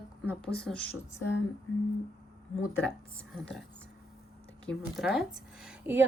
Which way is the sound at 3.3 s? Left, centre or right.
Centre.